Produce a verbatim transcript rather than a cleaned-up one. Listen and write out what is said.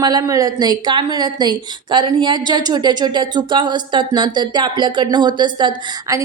मला मिळत नाही. का मिळत नाही? कारण ह्या ज्या छोट्या छोट्या चुका असतात ना, तर त्या आपल्याकडनं होत असतात आणि.